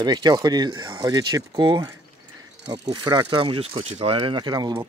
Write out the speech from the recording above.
Kdybych chtěl hodit šipku, no kufrák, to já můžu skočit, ale nevím, jak je tam hluboko.